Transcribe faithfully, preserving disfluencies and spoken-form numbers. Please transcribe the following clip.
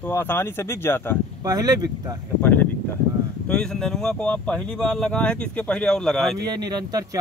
तो आसानी से बिक जाता है? पहले बिकता है। तो पहले बिकता है। हाँ। तो इस नेनुआ को आप पहली बार लगाए हैं कि इसके पहले और लगाए थे? हम ये निरंतर।